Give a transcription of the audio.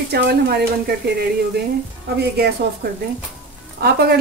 चावल हमारे बन करके रेडी हो गए हैं। अब ये गैस ऑफ कर दें। आप अगर